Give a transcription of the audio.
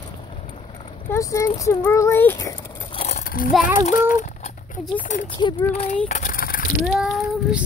Justin Timberlake, Valor, Justin Timberlake loves.